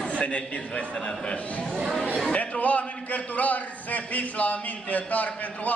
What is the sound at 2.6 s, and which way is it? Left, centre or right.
A man's voice, left.